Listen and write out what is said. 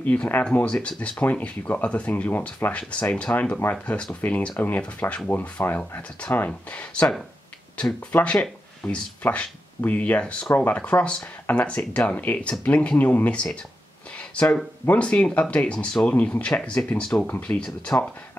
You can add more zips at this point if you've got other things you want to flash at the same time, but my personal feeling is only ever flash one file at a time. So to flash it, we scroll that across, and that's it done. It's a blink and you'll miss it. So once the update is installed, and you can check zip install complete at the top,